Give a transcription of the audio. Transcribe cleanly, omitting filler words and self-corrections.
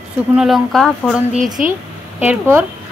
শুকনো লঙ্কা ফোড়ন দিয়েছি। এরপর।